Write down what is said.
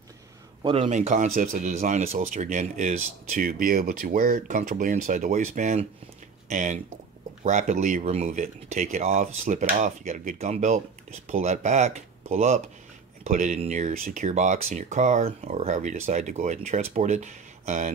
One of the main concepts of the design of this holster, again, is to be able to wear it comfortably inside the waistband and rapidly remove it. Take it off, slip it off. You got a good gun belt, just pull that back, pull up, and put it in your secure box in your car or however you decide to go ahead and transport it. And